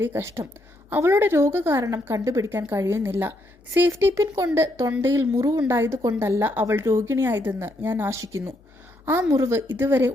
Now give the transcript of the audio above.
കഷ്ടം. അവളുടെ രോഗകാരണം കണ്ടുപിടിക്കാൻ കഴിയുന്നില്ല. സേഫ്റ്റി പിൻ കൊണ്ട് തൊണ്ടയിൽ മുറിവുണ്ടായത് കൊണ്ടല്ല അവൾ രോഗിണിയായതെന്ന് ഞാൻ ആശിക്കുന്നു. ആ മുറിവ് ഇതുവരെ